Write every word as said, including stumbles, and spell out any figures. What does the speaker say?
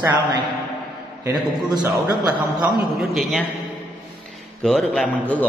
Sau này thì nó cũng có cửa sổ rất là thông thoáng như cô chú anh chị nha. Cửa được làm bằng cửa gỗ.